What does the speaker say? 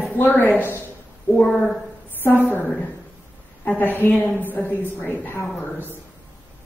Flourished or suffered at the hands of these great powers.